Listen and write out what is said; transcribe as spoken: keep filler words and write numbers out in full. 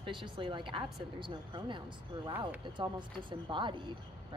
Suspiciously like absent, there's no pronouns throughout. It's almost disembodied, right?